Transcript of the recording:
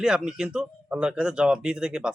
আপনি কিন্তু আল্লাহর কাছে জবাব দিতে থেকে।